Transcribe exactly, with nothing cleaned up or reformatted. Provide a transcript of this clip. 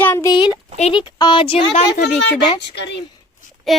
Değil, erik ağacından tabii ki de. Çıkarayım.